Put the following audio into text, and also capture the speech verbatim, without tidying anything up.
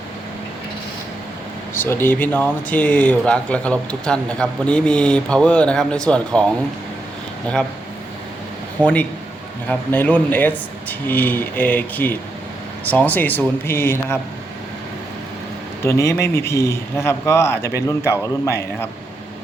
สวัสดีพี่น้องที่รักและเคารพทุกท่านนะครับ วันนี้มี power นะครับในส่วนของ นะครับ Honix นะครับในรุ่น S T A ขีด สองสี่ศูนย์ P นะครับ ตัวนี้ไม่มี P นะครับ ก็อาจจะเป็นรุ่นเก่ากับรุ่นใหม่นะครับ